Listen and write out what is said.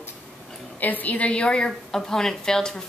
If either you or your opponent fail to